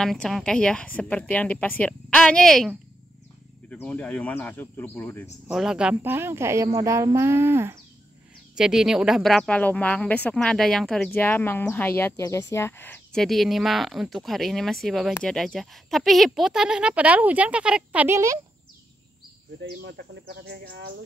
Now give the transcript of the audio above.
Cengkeh ya, seperti yang di pasir anjing. Itu kemudian ayo mana asup 30 deh. Olah gampang kayak ya modal mah. Jadi ini udah berapa lomang, besok mah ada yang kerja Mang Muhayat ya guys ya. Jadi ini mah untuk hari ini masih Babah Jad aja. Tapi hipu tanahna padahal hujan kakarek tadi Lin. Beda ieu mah takun di.